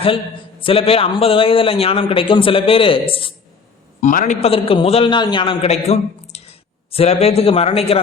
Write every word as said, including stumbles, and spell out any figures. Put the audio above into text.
சில பேர் ஐம்பது வயதுல ஞானம் கிடைக்கும், சில பேர் மரணிப்பதற்கு முதல் நாள் ஞானம் கிடைக்கும், சில பேர்த்துக்கு மரணிக்கிற.